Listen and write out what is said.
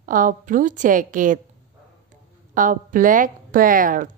A blue jacket. A black belt.